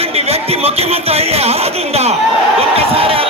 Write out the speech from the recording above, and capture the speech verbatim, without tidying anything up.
వ్యక్తి ముఖ్యమంత్రి అయ్యే అర్హత ఉందా? ఒక్కసారి.